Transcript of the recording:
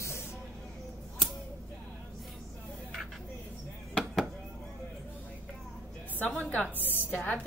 Someone got stabbed.